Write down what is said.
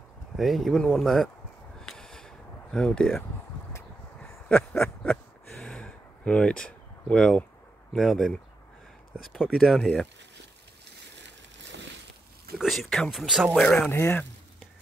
Eh? You wouldn't want that. Oh dear. Right, well, now then, let's pop you down here. Because you've come from somewhere around here.